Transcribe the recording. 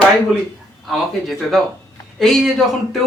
প্রায় বলি, আমাকে যেতে দাও। এই যে যখন।